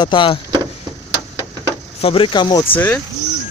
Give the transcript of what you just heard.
Ta fabryka mocy.